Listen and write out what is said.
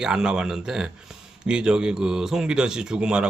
안 나왔는데 이 저기 그 송길연 씨 죽음하라.